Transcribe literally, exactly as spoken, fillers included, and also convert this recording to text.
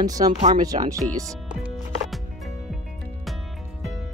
Some Parmesan cheese.